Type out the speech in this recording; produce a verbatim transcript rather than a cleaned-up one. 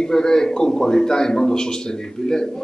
Vivere con qualità in modo sostenibile.